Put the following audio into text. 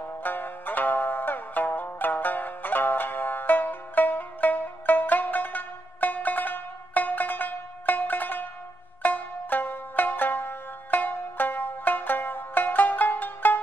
(no speech)